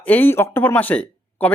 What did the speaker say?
এই অক্টোবর মাসে কবে?